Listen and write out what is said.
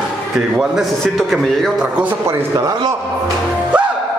Que igual necesito que me llegue otra cosa para instalarlo. ¡Ah!